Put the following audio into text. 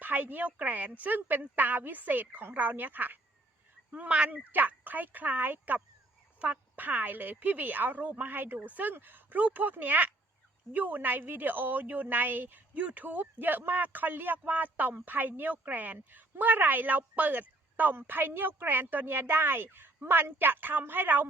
Pineal gland ซึ่งเป็นตาวิเศษของเราเนี่ยค่ะ มันจะคล้ายๆกับ ฟักพายเลย พี่วีเอารูปมาให้ดู ซึ่งรูปพวกนี้ อยู่ในวิดีโออยู่ใน YouTube เยอะมากเขาเรียกว่าต่อม pineal gland เมื่อไหร่เราเปิดต่อม pineal gland ตัวนี้ได้ มันจะทำให้เรา